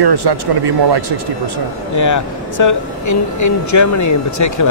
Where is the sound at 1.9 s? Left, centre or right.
Left.